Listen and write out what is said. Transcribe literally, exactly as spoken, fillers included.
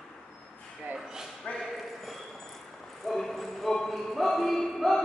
Good. Break. Moby, Moby, Moby, Moby.